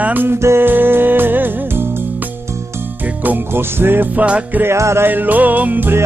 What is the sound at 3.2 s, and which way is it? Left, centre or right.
Music, right.